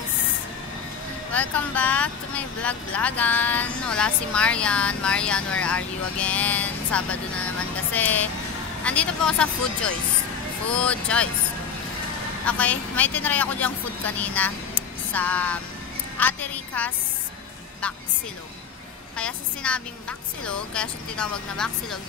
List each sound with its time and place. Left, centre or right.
1.3 s speech: centre
12.4 s a woman's voice: centre
19.1 s speech: centre